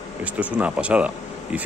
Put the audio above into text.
Esto es una pasada. Y